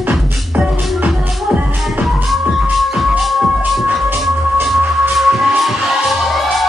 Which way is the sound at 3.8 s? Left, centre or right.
Right.